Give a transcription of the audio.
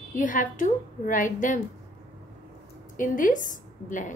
You have to write them in this blank.